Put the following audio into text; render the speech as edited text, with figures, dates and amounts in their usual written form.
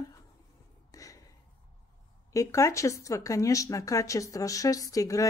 И качество, конечно, качество шерсти играет.